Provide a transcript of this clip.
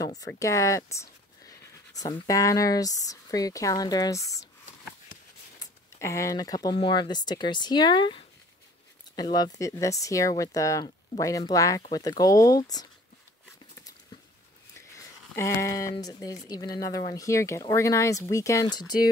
Don't forget. Some banners for your calendars. And a couple more of the stickers here. I love this here with the white and black with the gold. And there's even another one here, get organized, weekend to do.